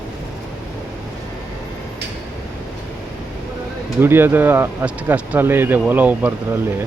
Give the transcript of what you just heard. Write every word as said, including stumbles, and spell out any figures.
ದುಡಿಯೋದು ಅಷ್ಟಕ್ಕಷ್ಟರಲ್ಲೇ ಇದೆ ಓಲಾ ಊಬರ್ದ್ರಲ್ಲಿ.